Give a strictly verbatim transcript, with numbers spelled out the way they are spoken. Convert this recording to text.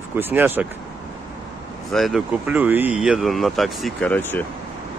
Вкусняшек. Зайду, куплю и еду на такси, короче.